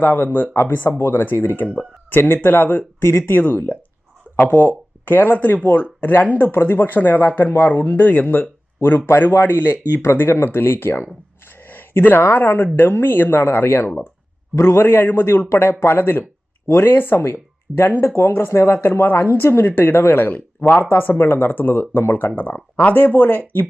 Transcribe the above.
നേതാവെന്ന് അഭിസംബോധന ചെയ്തിരിക്കുന്നത്. ചെന്നിത്തല അത് തിരുത്തിയതുമില്ല. അപ്പോൾ കേരളത്തിൽ ഇപ്പോൾ രണ്ട് പ്രതിപക്ഷ നേതാക്കന്മാർ ഉണ്ട് എന്ന് ഒരു പരിപാടിയിലെ ഈ പ്രതികരണം തെളിയിക്കുകയാണ്. ഇതിലാരാണ് ഡമ്മി എന്നാണ് അറിയാനുള്ളത്. ബ്രുവറി അഴിമതി ഉൾപ്പെടെ പലതിലും ഒരേ സമയം രണ്ട് കോൺഗ്രസ് നേതാക്കന്മാർ 5 മിനിറ്റ് ഇടവേളകളിൽ വാർത്താ സമ്മേളനം നടത്തുന്നത് നമ്മൾ കണ്ടതാണ്. അതേപോലെ.